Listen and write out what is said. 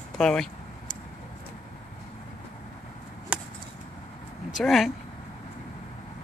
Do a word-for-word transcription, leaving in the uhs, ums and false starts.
Chloe. It's all right.